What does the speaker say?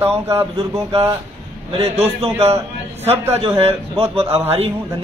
का, बुजुर्गों का, मेरे दोस्तों का, सबका जो है बहुत बहुत आभारी हूँ। धन्यवाद।